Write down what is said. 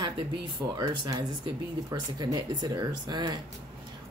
Have to be for earth signs. This could be the person connected to the earth sign.